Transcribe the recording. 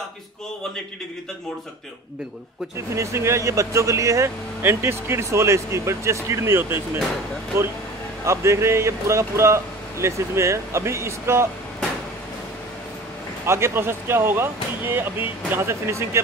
आप इसको 180 डिग्री तक मोड़ सकते हो। बिल्कुल। कुछ फिनिशिंग है, ये बच्चों के लिए है, anti skid soul है इसकी, बच्चे स्किड नहीं होते इसमें। और आप देख रहे हैं ये पूरा का पूरा लेसेस में है। अभी इसका आगे प्रोसेस क्या होगा कि ये अभी यहाँ से फिनिशिंग के।